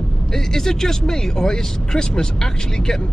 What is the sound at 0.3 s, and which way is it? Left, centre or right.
Speech, centre.